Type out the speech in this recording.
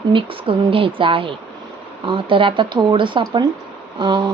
Mix करून घ्यायचं आहे. तर आता थोडंसं आपण